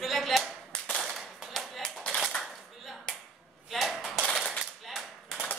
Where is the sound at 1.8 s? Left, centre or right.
Centre.